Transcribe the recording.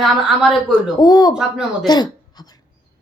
আমারে কইলো ও স্বপ্নের মধ্যে। দাঁড়াও, আবার।